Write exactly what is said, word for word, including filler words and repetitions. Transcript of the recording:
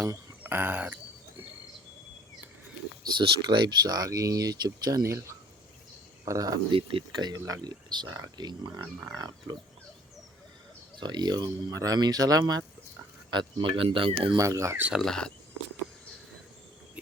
At subscribe sa aking YouTube channel para updated kayo lagi sa aking mga na-upload. So, yung maraming salamat at magandang umaga sa lahat.